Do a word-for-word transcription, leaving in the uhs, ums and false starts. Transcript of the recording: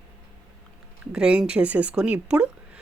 Grind చేసేసుకొని ఇప్పుడు.